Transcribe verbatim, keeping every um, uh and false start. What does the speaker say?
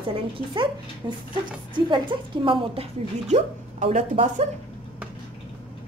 مثلا كيسان نستف الستيفه لتحت كما موضح في الفيديو اولا تباصل.